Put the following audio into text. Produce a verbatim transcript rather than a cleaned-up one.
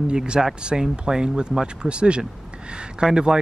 The exact same plane with much precision. Kind of like